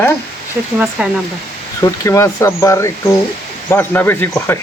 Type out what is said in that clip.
হ্যাঁ, শুটকি মাছ খায় না আব্বা। শুটকি মাছ আব্বার একটু বাসনা বেশি কয়।